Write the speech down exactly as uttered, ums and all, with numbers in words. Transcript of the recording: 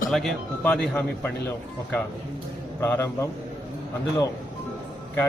అలాగే ఉపాధి హామీ పనిలో ఒక ప్రారంభం, అందులో.